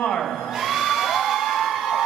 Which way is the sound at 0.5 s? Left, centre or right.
Centre.